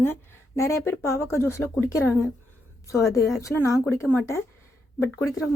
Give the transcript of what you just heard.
நிறைய பேர் பாவக்காய் ஜூஸ்லாம் குடிக்கிறாங்க. ஸோ அது ஆக்சுவலாக நான் குடிக்க மாட்டேன், பட் குடிக்கிறவங்க.